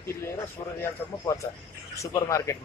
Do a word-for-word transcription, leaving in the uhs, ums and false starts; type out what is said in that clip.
लिएर सोह्र रियालसम्म पर्छ सुपर मार्केटमा।